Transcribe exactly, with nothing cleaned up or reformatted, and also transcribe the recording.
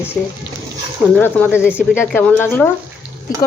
বন্ধুরা, তোমাদের রেসিপিটা কেমন লাগলো? কী?